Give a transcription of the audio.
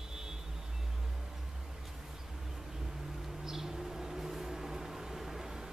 (no speech)